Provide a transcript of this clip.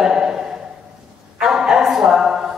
Un soir.